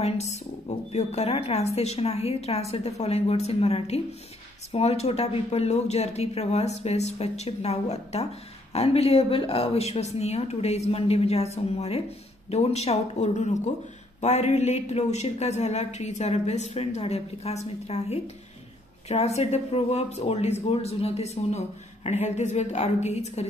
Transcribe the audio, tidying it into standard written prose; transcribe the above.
Points उपयोग करा. Translation आहे. Translate the following words in Marathi. Small छोटा, पीपल लोक, जर्नी प्रवास, वेस्ट पश्चिम, नाऊ आत्ता, अनबिलिव्हेबल अविश्वसनीय, Today is Monday म्हणजे आज सोमवार आहे. Don't shout ओरडू नको. Why are you late? तुला उशीर का झाला? Trees are a best friend. झाडे आपले खास मित्र आहेत. Translate the proverbs. Old is gold, जुनं ते सोनं आणि health is wealth, आरोग्य हीच खरी.